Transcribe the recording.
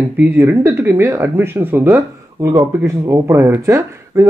PG ரெண்டுத்துக்குமே admissions வந்து உங்களுக்கு அப்ளிகேஷன்ஸ் ஓப்பன் ஆயிருச்சு. நீங்கள்.